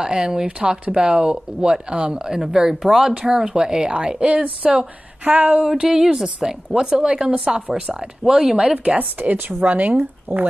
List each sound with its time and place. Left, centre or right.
0.0 s speech: right
2.2 s speech: right
4.2 s speech: right
5.7 s speech: centre
7.2 s speech: right
7.7 s speech: right
8.9 s speech: right